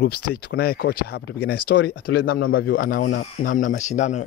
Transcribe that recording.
Group stage. Tuko naye kocha hapa, tupige naye story, atueleze namna ambavyo anaona namna mashindano.